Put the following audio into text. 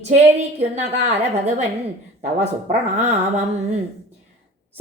ഛേദിക്കുന്ന കാല ഭഗവൻ തവ സുപ്രണാമം.